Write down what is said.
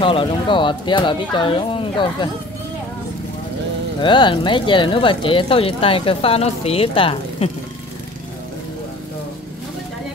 Cho là trong có tiếc là biết cho nó có mấy giờ là nó bà chị thôi thì tay cái pha nó xí ta.